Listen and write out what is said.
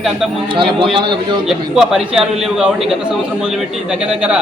అంతకుముందు మేము ఎక్కువ పరిచయాలు లేవు కాబట్టి గత సంవత్సరం మొదలుపెట్టి దగ్గర దగ్గర.